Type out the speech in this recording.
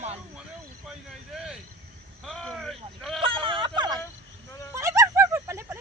মানে উপায় নাই রে। পালা, পালা। পালাই, পালাই, পালাই, পালাই।